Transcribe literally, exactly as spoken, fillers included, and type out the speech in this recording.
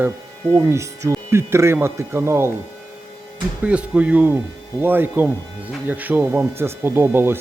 Повністю підтримати канал підпискою, лайком, якщо вам це сподобалось.